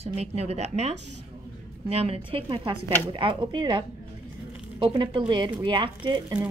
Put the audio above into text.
So make note of that mass. Now I'm going to take my plastic bag without opening it up, open up the lid, react it, and then